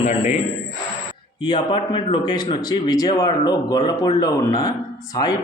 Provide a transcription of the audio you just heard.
ఉందండి. ఈ apartment location వచ్చి విజయవాడలో గొల్లపూడిలో ఉన్న సాయి.